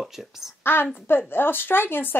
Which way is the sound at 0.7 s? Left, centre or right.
Left.